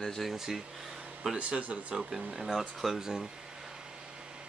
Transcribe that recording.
As you can see, but it says that it's open, and now it's closing.